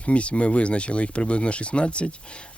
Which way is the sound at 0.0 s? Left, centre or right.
Left.